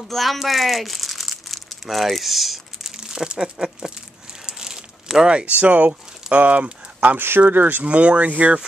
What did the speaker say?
Blomberg. Nice. All right, so I'm sure there's more in here.